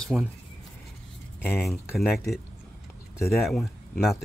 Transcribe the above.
One and connect it to that one, not the